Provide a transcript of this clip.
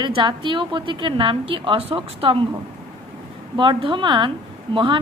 জাতীয় প্রতীকের নাম কি? অশোক স্তম্ভ। বর্ধমান।